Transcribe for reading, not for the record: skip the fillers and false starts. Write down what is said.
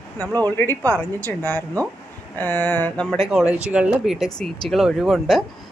നമ്മൾ ഓൾറെഡി പറഞ്ഞിട്ടുണ്ടായിരുന്നു, നമ്മുടെ കോളേജുകളിൽ ബിടെക് സീറ്റുകൾ ഒഴിവുണ്ട്.